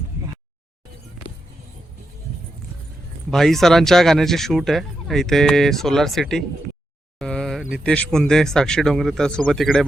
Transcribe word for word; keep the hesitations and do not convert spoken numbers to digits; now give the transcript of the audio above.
भाई सरांच्या गाण्याचे शूट आहे इथे सोलार सिटी. नितेश पुंदे, साक्षी डोंगरे, त्यासोबत इकडे.